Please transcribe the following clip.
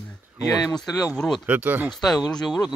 Я ему стрелял в рот. Это... Ну, вставил ружье в рот.